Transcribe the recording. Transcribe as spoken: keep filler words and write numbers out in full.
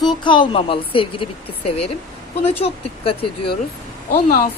Su kalmamalı sevgili bitki severim. Buna çok dikkat ediyoruz. Ondan